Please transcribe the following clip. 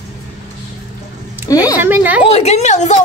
Nhảy sang bên đấy. Ôi cái miệng rộng.